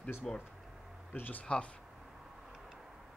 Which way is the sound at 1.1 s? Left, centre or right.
Left.